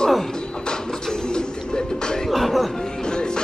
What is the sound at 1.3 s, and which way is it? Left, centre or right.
Music, centre.